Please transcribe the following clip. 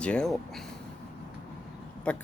Dzieło. Tak.